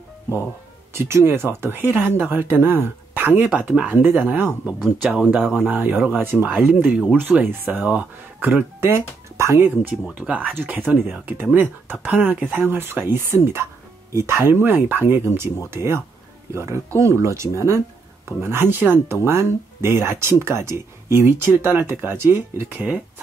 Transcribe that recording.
뭐 집중해서 어떤 회의를 한다고 할 때는 방해받으면 안 되잖아요. 뭐 문자가 온다거나 여러 가지 뭐 알림들이 올 수가 있어요. 그럴 때 방해금지 모드가 아주 개선이 되었기 때문에 더 편하게 사용할 수가 있습니다. 이 달 모양이 방해금지 모드예요. 이거를 꾹 눌러주면은 보면 1시간 동안 내일 아침까지 이 위치를 떠날 때까지 이렇게.